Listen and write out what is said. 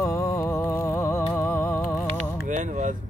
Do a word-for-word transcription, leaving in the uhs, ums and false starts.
ואין.